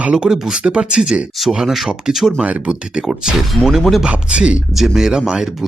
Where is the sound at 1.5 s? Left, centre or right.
Centre.